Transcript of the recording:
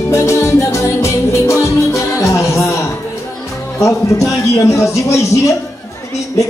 Baganda bange, mikwano gyange. Aha. Kumutangira mukazi we aizire.